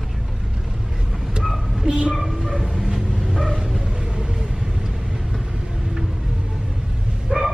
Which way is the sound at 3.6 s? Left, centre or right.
Centre.